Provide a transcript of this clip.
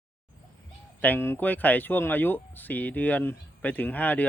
แต่งกล้วยไข่ช่วงอายุ 4 เดือนไปถึง 5 เดือน